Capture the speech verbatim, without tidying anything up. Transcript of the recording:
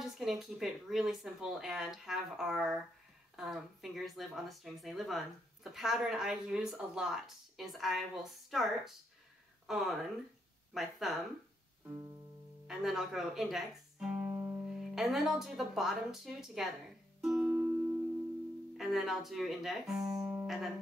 Just gonna keep it really simple and have our um, fingers live on the strings they live on. The pattern I use a lot is I will start on my thumb, and then I'll go index, and then I'll do the bottom two together, and then I'll do index, and then